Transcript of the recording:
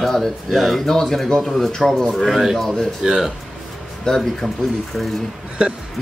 Got it. Yeah, no one's going to go through the trouble of painting all this. Yeah. That'd be completely crazy.